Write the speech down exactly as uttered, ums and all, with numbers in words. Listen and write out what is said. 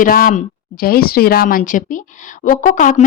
శ్రీరామ్, జై శ్రీరామ్ అని చెప్పి ఒక్కొక్క ఆకు.